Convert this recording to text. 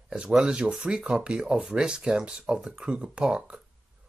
As well as your free copy of Rest Camps of the Kruger Park.